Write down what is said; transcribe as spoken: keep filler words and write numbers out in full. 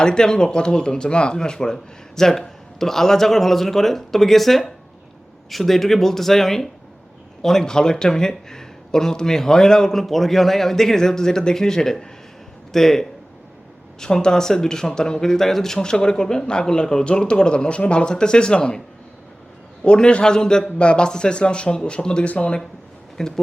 বাড়িতে আমি কথা বলতাম যে মা দুই মাস পরে যাক, তবে আল্লাহ যা করে ভালো জন্য করে। তবে গেছে, শুধু এটুকুই বলতে চাই আমি, অনেক ভালো একটা মেয়ে, ওর মতো মেয়ে হয় না, ওর কোনো পরকীয়া নাই, আমি দেখিনি, যেহেতু যেটা দেখিনি সেটাই। তে সন্তান আছে, দুটো সন্তানের মুখে দিকে তাকে যদি সংসার করে করবে, না করলে আর করবে, জোর করতে করা যাবে না। ওর সঙ্গে ভালো থাকতে চেয়েছিলাম আমি, ওর নিয়ে সারা জীবন বাঁচতে চাইছিলাম, স্বপ্ন দেখেছিলাম অনেক, কিন্তু।